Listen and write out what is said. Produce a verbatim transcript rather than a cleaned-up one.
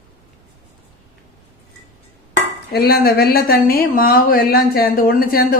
எல்லாம் இந்த வெள்ளை தண்ணி மாவு எல்லாம் சேர்ந்து ஒன்று சேர்ந்து.